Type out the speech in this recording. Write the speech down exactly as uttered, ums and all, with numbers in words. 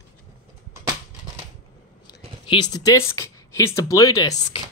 Here's the disc, here's the blue disc.